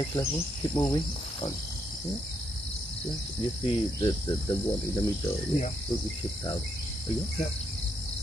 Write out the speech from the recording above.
Next level, keep moving on. Yeah. Yes, you see the one in the middle. Yeah. We shift down. Yeah. Yep.